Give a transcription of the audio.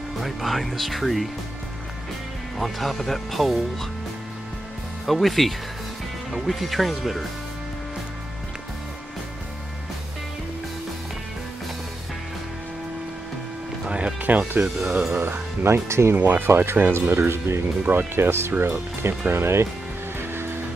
Right behind this tree, on top of that pole, a Wi-Fi transmitter. I have counted 19 Wi-Fi transmitters being broadcast throughout Campground A.